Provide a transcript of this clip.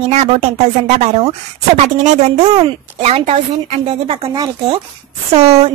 About 10,000 தான் வரும். So பார்த்தீங்கன்னா இது வந்து 11,000 அந்த இது பக்கம் தான் இருக்குது. ஸோ.